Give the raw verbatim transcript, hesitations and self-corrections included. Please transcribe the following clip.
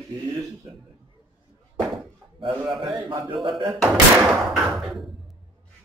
Difícil, sempre. Mas o Mateus tá perto.